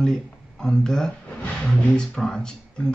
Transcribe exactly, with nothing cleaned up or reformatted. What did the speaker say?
On the release branch. In